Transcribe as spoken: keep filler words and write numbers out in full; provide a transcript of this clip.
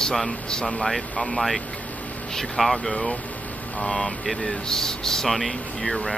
Sun, sunlight, unlike Chicago, um, it is sunny year round.